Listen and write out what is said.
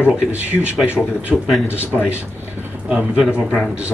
Rocket, this huge space rocket that took men into space. Wernher von Braun designed.